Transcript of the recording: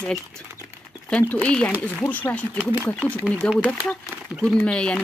زعلت. فانتوا إيه يعني اصبروا شوية عشان تجيبوا كتكوت يكون الجو دفى، يكون يعني.